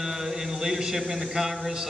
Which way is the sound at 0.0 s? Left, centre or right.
Centre.